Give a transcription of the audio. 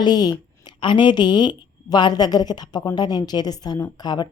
అనేది వారి దగ్గరికి తప్పకుండా నేను చేరుస్తాను. కాబట్టి.